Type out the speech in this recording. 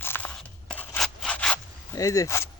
এই যে।